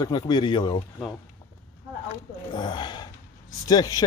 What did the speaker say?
Řeknu jakoby real, jo. No. Hele, auto je. Z těch všech.